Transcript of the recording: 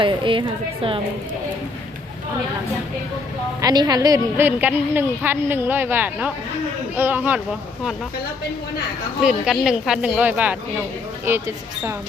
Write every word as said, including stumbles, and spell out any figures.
เอ ห้าสิบสาม อันนี้ค่ะลื่นลื่นกันหนึ่งพันหนึ่งร้อยบาทเนาะ เออฮอดบ่ฮอดเนาะ ลื่นกันหนึ่งพันหนึ่งร้อยบาทพี่น้อง เอ เจ็ดสิบสาม.